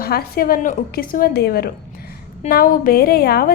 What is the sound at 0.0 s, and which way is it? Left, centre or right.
A woman's voice, left.